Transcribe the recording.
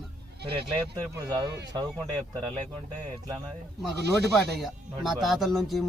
మీరు ఎట్లా చెప్తారు ఇప్పుడు? చదువుకుంటే చెప్తారా లేకుంటే ఎట్లా అన్నది? మాకు నోటిపాట ఇక మా తాతల నుంచి.